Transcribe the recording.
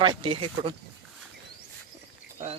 राहते इकडून.